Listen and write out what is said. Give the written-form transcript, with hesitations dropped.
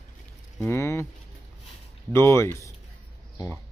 1, 2. Ó.